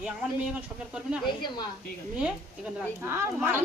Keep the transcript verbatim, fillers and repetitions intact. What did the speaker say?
আমার মেয়ে এখন সংসার করবে না, মেয়ে এখানে রাখবে।